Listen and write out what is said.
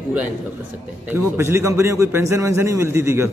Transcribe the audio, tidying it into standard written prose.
पूरा इंतजाम कर सकते हैं। वो पिछली कंपनी में कोई पेंशन वेंशन नहीं मिलती थी क्या?